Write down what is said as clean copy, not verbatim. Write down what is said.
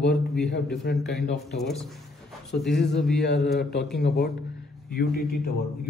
Work we have different kind of towers. So this is we are talking about UTT tower.